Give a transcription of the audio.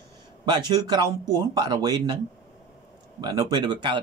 បាទឈឺក្រោមពោះបរិវេណហ្នឹងបាទនៅពេលដែលវាកើត។